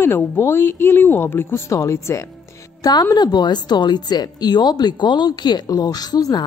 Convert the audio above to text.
U boji ili u obliku stolice. Tamna boja stolice i oblik olovke loš su znak.